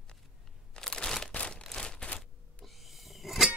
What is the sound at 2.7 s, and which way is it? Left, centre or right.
Music, centre.